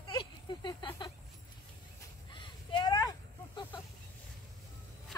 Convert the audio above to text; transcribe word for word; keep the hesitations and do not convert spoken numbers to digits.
Seera.